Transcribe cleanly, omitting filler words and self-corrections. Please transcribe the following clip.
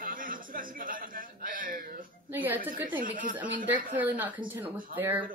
No, yeah, it's a good thing because, I mean, they're clearly not content with their